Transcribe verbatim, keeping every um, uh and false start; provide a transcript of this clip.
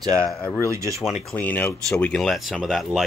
Uh, I really just want to clean out so we can let some of that light.